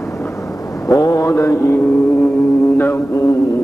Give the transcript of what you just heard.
قال إنه.